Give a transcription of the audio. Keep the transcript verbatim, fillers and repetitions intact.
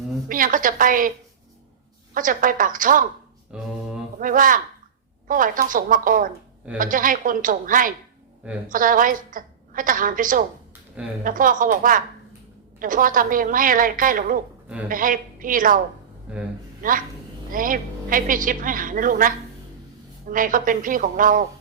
ไม่งั้นก็จะไป ก็จะไปปากช่อง อ๋อ เขาไม่ว่างพ่อไหวต้องส่งมาก่อน เออ เขาจะให้คนส่งให้ เออ เขาจะไว้ให้ทหารไปส่ง เออ แล้วพ่อเขาบอกว่า เดี๋ยวพ่อทำเองไม่ให้อะไรใกล้หรอกลูก เออ ไปให้พี่เรา เออ นะให้ให้พี่ชิปให้หานะลูกนะยังไงก็เป็นพี่ของเรา